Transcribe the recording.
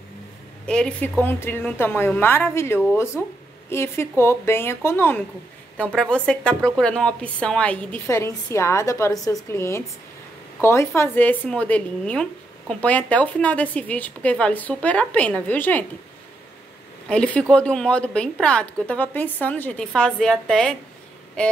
Ele ficou um trilho num tamanho maravilhoso e ficou bem econômico. Então, para você que tá procurando uma opção aí diferenciada para os seus clientes, corre fazer esse modelinho. Acompanhe até o final desse vídeo, porque vale super a pena, viu, gente? Ele ficou de um modo bem prático. Eu tava pensando, gente, em fazer até